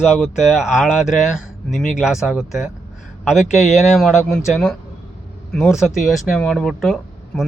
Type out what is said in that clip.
ಆಗುತ್ತೆ, ಹಾಳಾದರೆ ನಿಮಗೆ ಲಾಸ್ ಆಗುತ್ತೆ. ಅದಕ್ಕೆ ಏನೇ ಮಾಡೋಕ್ಕೆ ಮುಂಚೆನೂ 100 ಸತಿ ಯೋಚನೆ ಮಾಡಿಬಿಟ್ಟು.